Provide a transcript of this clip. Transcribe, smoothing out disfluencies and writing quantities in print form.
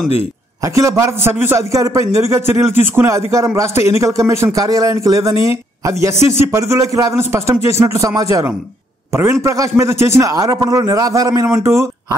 అఖిల భారత సర్వీసు అధికారిపై నేరుగా చర్యలు తీసుకునే అధికారం రాష్ట్ర ఎన్నికల కమిషన్ కార్యాలయానికి లేదని, అది ఎస్ఈసీ పరిధిలోకి రాదని స్పష్టం చేసినట్లు సమాచారం. ప్రవీణ్ ప్రకాష్ మీద చేసిన ఆరోపణలు నిరాధారమైనవంటూ.